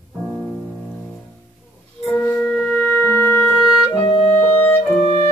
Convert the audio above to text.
(no speech)